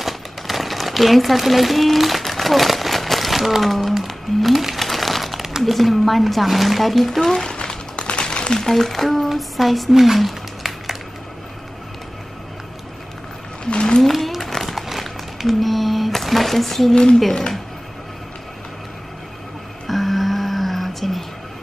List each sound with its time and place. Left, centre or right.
0.0 s crumpling: centre
3.6 s speech: centre
4.7 s a sound: centre
5.6 s speech: centre
7.2 s speech: centre
7.4 s a sound: left
8.5 s speech: centre
13.7 s wild animals: left
14.0 s a sound: centre
15.4 s speech: centre
16.9 s speech: left
19.9 s music: centre